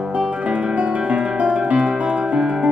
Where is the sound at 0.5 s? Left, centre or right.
Right.